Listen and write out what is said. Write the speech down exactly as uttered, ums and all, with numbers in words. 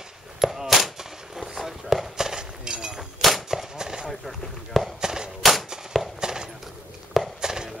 Uh, I bought the side tracker, and um, I bought the side tracker from a guy in Ohio a year and a half ago. And